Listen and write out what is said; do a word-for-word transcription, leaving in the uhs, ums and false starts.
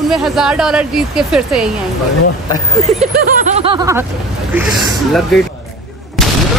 में हजार डॉलर जीत के फिर से यहीं आएंगे। लग गई।